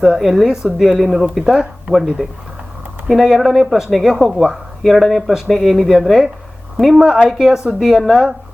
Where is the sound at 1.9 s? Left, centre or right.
Right.